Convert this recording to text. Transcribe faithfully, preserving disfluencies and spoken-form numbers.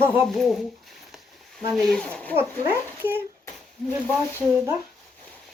Слава Богу. У мене є котлетки, ви бачили, да?